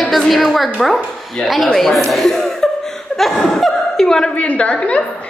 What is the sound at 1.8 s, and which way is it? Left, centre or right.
Chuckle, centre.